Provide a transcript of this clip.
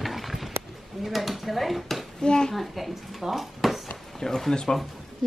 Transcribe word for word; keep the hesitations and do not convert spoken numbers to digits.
Are you ready, Tilly? Yeah. Trying to get into the box. Do you open this one?